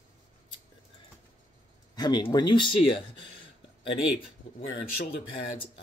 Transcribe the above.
I mean, when you see an ape wearing shoulder pads,